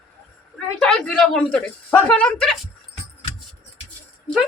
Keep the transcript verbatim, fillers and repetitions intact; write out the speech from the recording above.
এইটাই গিলাবো আমি তোরে। ফেলাম তোরে।